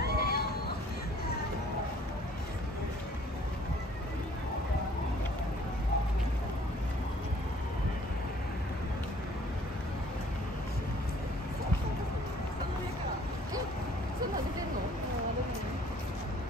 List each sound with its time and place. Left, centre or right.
0.0 s cat: left